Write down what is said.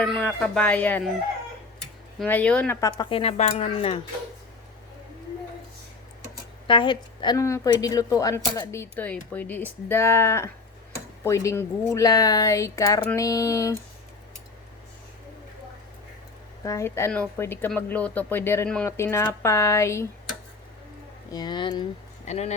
Mga kabayan. Ngayon, napapakinabangan na. Kahit anong pwede lutuan pala dito eh. Pwede isda, pwedeng gulay, karne. Kahit ano, pwede ka magluto. Pwede rin mga tinapay. Yan. Ano na.